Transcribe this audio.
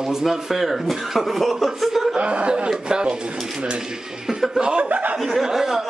Was not fair. Bubbles is magical. Oh! Yeah.